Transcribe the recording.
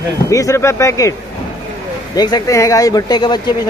20 रुपए पैकेट। देख सकते हैं गाइस भुट्टे के बच्चे भी।